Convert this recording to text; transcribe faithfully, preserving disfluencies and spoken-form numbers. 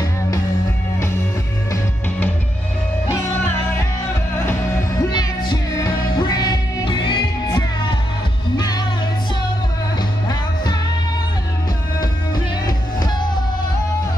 Will I ever let you bring me down? Now it's over. I'm finally moving on.